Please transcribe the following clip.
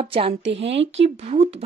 आप जानते हैं कि भूत।